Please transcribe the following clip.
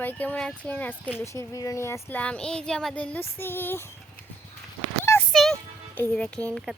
সবাই কেমন আছেন? আজকে লুসির ভিডিও নিয়ে আসলাম। এই যে আমাদের লুসি, লুসি, এই যে দেখেন কত।